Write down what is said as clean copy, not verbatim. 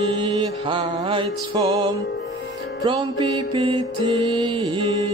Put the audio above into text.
Hides from PPT.